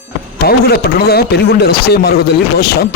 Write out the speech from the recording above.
ಪಾವಗಡ ಪಟ್ಟಣದ ಪೆನುಗೊಂಡೆ ರಸ್ತೆ ಮಾರ್ಗದಲ್ಲಿರುವ ಶಾಂತ.